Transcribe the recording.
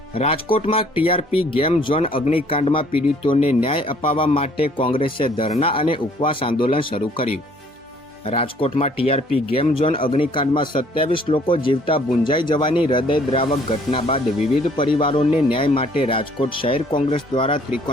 રાજકોટમાં TRP game zone અગ્નિકાંડમાં પીડિતોને ન્યાય અપાવવા માટે કોંગ્રેસે ધરણા અને ઉપવાસ આંદોલન શરૂ કર્યું. રાજકોટમાં TRP game zone અગ્નિકાંડમાં 27 લોકો જીવતા ભૂંજાઈ જવાની હૃદયદ્રાવક ઘટના બાદ વિવિધ પરિવારોને ન્યાય માટે રાજકોટ શહેર કોંગ્રેસ દ્વારા ત્રિકોણ.